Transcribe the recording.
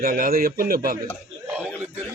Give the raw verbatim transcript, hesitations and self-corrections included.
அதை எப்படின்னு பார்க்குறது? அவங்களுக்கு தெரியும்.